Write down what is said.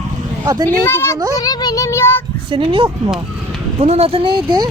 Adı neydi bunun? Benim yok. Senin yok mu? Bunun adı neydi?